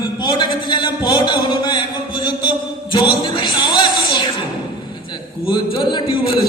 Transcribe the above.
পরোটা খেতে চাইলাম, পরোটা হলো না এখন পর্যন্ত। জল দেবে তাও এত কষ্ট। আচ্ছা, কুয়োর জল না টিউবওয়েলের?